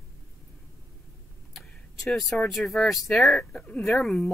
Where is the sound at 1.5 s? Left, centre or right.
Centre.